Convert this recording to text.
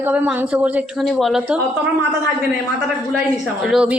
কবে মাংস করছে একটুখানি বলো তো। অত আমার মাথা থাকবে না, মাথাটা গুলাই নিস আমার। রবি।